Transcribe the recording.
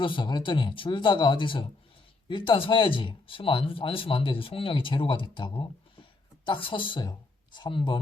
줄었어. 그랬더니 줄다가 어디서 일단 서야지. 안 서면 안 되죠. 속력이 제로가 됐다고. 딱 섰어요. 3번.